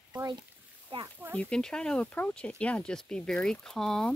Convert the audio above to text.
Like that one? You can try to approach it. Yeah, just be very calm.